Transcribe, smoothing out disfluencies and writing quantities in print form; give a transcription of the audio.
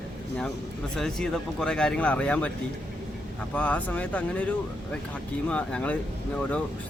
ഞാൻ റിസർച്ച് ചെയ്തപ്പോൾ കുറേ കാര്യങ്ങൾ അറിയാൻ പറ്റി. അപ്പോൾ ആ സമയത്ത് അങ്ങനെ ഒരു ഹക്കീം ഞങ്ങൾ ഓരോ